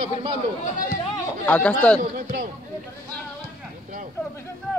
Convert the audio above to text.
Acá está.